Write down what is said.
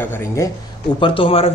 करेंगे, ऊपर तो हमारा।